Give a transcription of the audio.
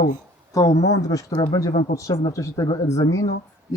Tą mądrość, która będzie Wam potrzebna w czasie tego egzaminu. I